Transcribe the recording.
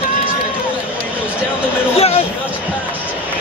He's going to go that way, goes down the middle, just past.